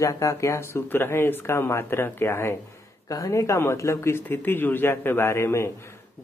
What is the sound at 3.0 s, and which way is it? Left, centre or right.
Speech, left.